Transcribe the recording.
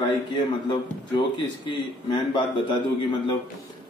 Try किए, मतलब जो कि इसकी मेन बात बता दूं कि मतलब।